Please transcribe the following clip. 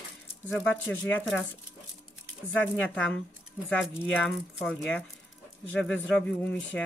Zobaczcie, że ja teraz zagniatam, zawijam folię, żeby zrobił mi się